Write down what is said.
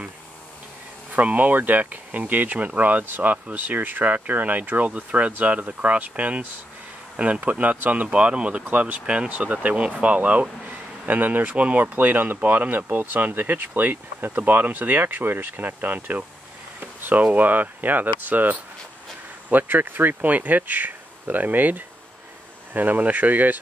from mower deck engagement rods off of a Sears tractor, and I drilled the threads out of the cross pins and then put nuts on the bottom with a clevis pin so that they won't fall out. And then there's one more plate on the bottom that bolts onto the hitch plate that the bottoms of the actuators connect onto. So yeah, that's a electric 3-point hitch that I made, and I'm going to show you guys.